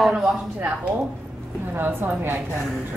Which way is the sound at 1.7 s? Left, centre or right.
Right.